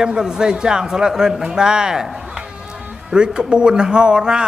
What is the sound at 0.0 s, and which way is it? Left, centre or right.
Speech, centre.